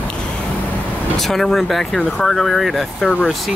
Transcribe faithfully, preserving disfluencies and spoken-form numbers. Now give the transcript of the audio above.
Ton of room back here in the cargo area, that third row seat.